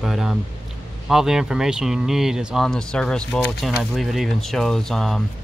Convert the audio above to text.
But all the information you need is on the service bulletin. I believe it even shows